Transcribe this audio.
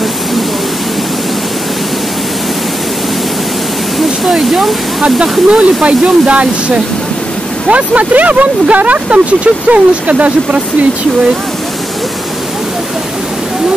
Отсюда уже. Ну что, идем? Отдохнули, пойдем дальше. О, смотри, а вон в горах там чуть-чуть солнышко даже просвечивает. Ну